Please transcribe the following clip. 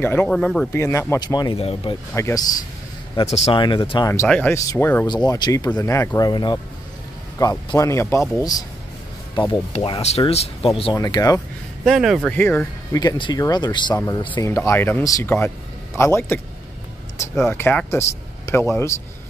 I don't remember it being that much money though, but I guess that's a sign of the times. I swear it was a lot cheaper than that growing up. Got plenty of bubbles, bubble blasters, bubbles on the go. Then over here, we get into your other summer themed items. You got, I like the cactus pillows.